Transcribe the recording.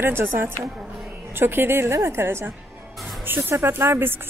Karaca zaten. Çok iyi değil, değil mi Karaca? Şu sepetler biz